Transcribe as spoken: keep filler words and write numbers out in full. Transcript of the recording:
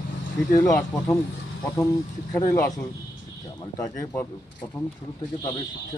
সেটা হলো প্রথম প্রথম শিক্ষাটাই হলো আসল শিক্ষা, মানে তাকে প্রথম শুরু থেকে তাদের শিক্ষা।